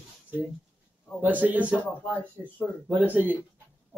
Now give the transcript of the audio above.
Tu sais. On va essayer ça. Ça va faire, c'est sûr. On va l'essayer.